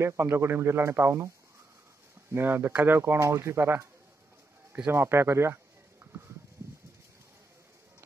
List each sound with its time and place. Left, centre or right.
0.1 s speech: right
2.3 s speech: right
3.0 s speech: right
4.9 s speech: right